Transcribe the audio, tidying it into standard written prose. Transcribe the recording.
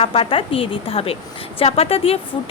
পাতা দিয়ে দিতে হবে। চা পাতা দিয়ে ফুটিয়ে।